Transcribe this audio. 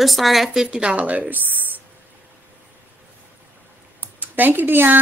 Start at $50. Thank you, Dion.